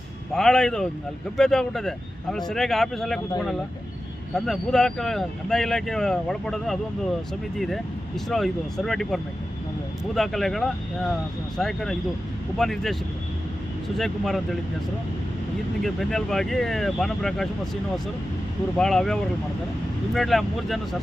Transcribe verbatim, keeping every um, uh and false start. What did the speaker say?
ಭಾಳ ಇದು ಅಲ್ಲಿ ಗಬ್ಬೆದ್ದಾಗ್ಬಿಟ್ಟದೆ. ಆಮೇಲೆ ಸರಿಯಾಗಿ ಆಫೀಸಲ್ಲೇ ಕೂತ್ಕೊಳಲ್ಲ. ಕಂದ ಭೂದಾಖಲೆ ಕಂದಾಯ ಇಲಾಖೆ ಒಳಪಡೋದು ಅದು ಒಂದು ಸಮಿತಿ ಇದೆ. ಇಸ್ರೋ ಇದು ಸರ್ವೆ ಡಿಪಾರ್ಟ್ಮೆಂಟ್ ಭೂ ದಾಖಲೆಗಳ ಆ, ಸಹಾಯಕನ ಇದು ಉಪನಿರ್ದೇಶಕರು ಸುಜಯ್ ಕುಮಾರ್ ಅಂತ ಹೇಳಿದ ಹೆಸರು. ಈತನಿಗೆ ಬೆನ್ನೆಲುಬಾಗಿ ಭಾನುಪ್ರಕಾಶ್ ಮತ್ತು ಶ್ರೀನಿವಾಸರು ಇವರು ಭಾಳ ಅವ್ಯವಹಾರಗಳು ಮಾಡ್ತಾರೆ. ಇಮಿಡಿಯೇಟ್ಲಿ ಆ ಮೂರು ಜನ.